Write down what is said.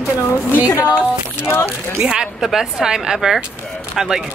Mykonos. We had the best time ever. I'm like